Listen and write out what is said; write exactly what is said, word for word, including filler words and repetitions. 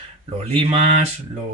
Lo limas, lo